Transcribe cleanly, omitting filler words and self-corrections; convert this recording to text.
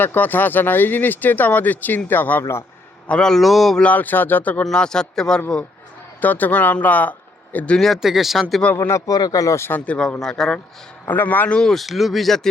কথা আছে না, এই জিনিসটাই তো আমাদের চিন্তা ভাবনা। আমরা লোভ লালসা যতক্ষণ না ছাড়তে পারবো ততক্ষণ আমরা এই দুনিয়া থেকে শান্তি পাবো না, পরকালেও শান্তি পাবো না। কারণ আমরা মানুষ লুবি জাতি।